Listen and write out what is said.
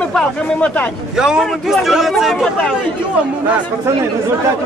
Палками мотати. Я вам объясню на цей Пацани, не звертайте.